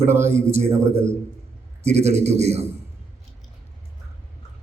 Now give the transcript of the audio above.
പിണറായി വിജയൻ അവർകൾ തിരിതെളിക്കുകയാണ്.